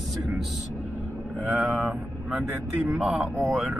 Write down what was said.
Syns. Men det är dimma och